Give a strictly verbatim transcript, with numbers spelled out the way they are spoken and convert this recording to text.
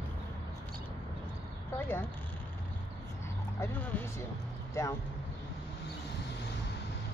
Try again. I didn't release you. Down.